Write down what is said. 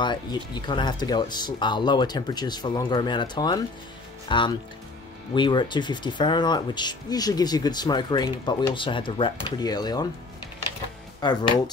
You kind of have to go at lower temperatures for a longer amount of time. We were at 250 Fahrenheit, which usually gives you a good smoke ring, but we also had to wrap pretty early on. Overall, it's